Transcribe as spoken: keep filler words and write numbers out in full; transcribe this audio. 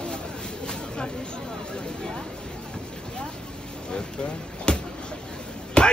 Это.